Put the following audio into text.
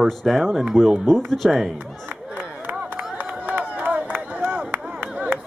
First down, and we'll move the chains.